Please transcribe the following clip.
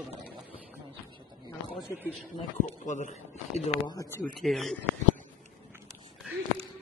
Osjetiš neku hidrolaciju u tijelu.